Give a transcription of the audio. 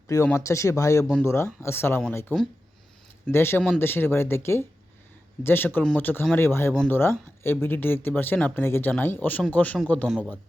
প্রিয় মাছ চাষি ভাই ও বন্ধুরা, আসসালামু আলাইকুম। দেশ এমন দেশের বাইরে থেকে যে সকল মৎস্য খামারি ভাই বন্ধুরা এই ভিডিওটি দেখতে পাচ্ছেন, আপনাদেরকে জানাই অসংখ্য অসংখ্য ধন্যবাদ।